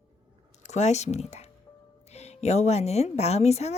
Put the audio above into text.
구하십니다. 여호와는 마음이 상한